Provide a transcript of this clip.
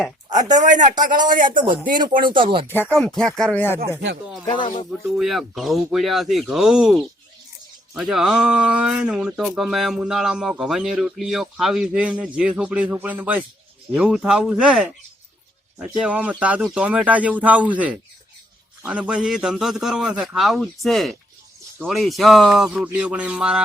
આ દવાઈ ના અટ્ટા ગળવાથી આ તો બધું એનું પાણી ઉતારવું આજ. ફેકમ ફેક કરો યાર. તો મારું બેટું એ ઘઉં પડ્યા છે, ઘઉં. અચ્છા, હા, ને હું તો ગમે એમ ઉનાળામાં ઘઉંની રોટલીઓ ખાવી છે ને જે સોપડી સોપડી ને બસ એવું થાવું છે. અચ્છા, આમ તાજું ટોમેટા જેવું થાવું છે અને બસ એ ધંધો જ કરવો છે, ખાવું જ છે. થોડી સફ રોટલીઓ પણ મારા.